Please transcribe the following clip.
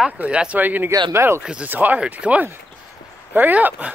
Exactly. That's why you're going to get a medal, because it's hard. Come on. Hurry up.